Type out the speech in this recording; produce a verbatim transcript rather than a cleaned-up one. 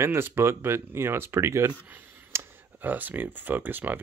In this book, but you know, it's pretty good. Uh, so let me focus my